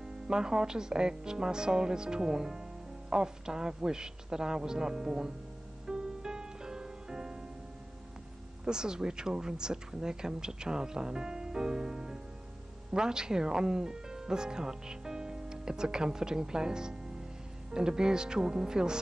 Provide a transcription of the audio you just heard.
My heart has ached, my soul is torn. Oft I have wished that I was not born. This is where children sit when they come to Childline. Right here on this couch. It's a comforting place, and abused children feel